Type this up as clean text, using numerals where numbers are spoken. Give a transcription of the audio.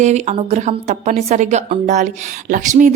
అనుగ్రహం తప్పనిసరిగా ఉండాలి. లక్ష్మీదేవి.